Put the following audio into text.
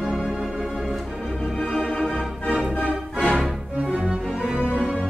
(no speech)